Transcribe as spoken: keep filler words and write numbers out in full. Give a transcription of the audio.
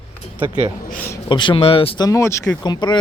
Таке. В общем, е, станочки, компресор.